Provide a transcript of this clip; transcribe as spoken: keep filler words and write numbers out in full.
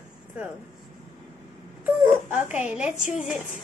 Phone. Okay, let's use it.